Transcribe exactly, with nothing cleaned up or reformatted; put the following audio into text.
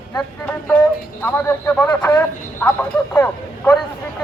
নেতৃবৃন্দ আমাদেরকে বলেছে, আপাতত পরিস্থিতি।